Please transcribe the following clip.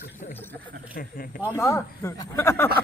மாமா.